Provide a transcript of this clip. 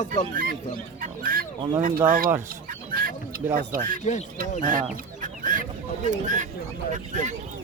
Az kaldı yumurtlama. Onların daha var. Biraz daha. Genç daha. Ha. Genç.